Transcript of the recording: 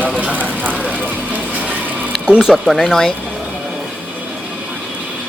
กุ้งสดตัวน้อยๆ